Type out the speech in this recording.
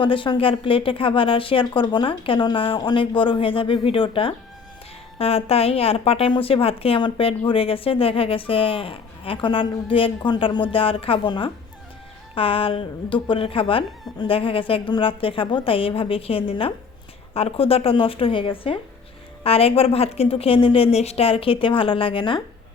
তোমাদের সঙ্গে আর প্লেটে খাবার আর শেয়ার করব না, কেননা অনেক বড় হয়ে যাবে ভিডিওটা। তাই আর পাটায় মুছে ভাত খেয়ে আমার পেট ভরে গেছে, দেখা গেছে এখন আর 2-1 ঘন্টার মধ্যে আর খাবো না। আর দুপুরের খাবার দেখা গেছে একদম রাত্রে খাবো, তাই এভাবে খেয়ে নিলাম। আর ক্ষুধাটা নষ্ট হয়ে গেছে। আর একবার ভাত কিন্তু খেয়ে নিলে নেক্সট আর খেতে ভালো লাগে না।